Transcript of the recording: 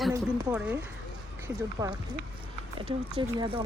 অনেকদিন পরে খেজুর পার্কে, এটা হচ্ছে রিয়াদ।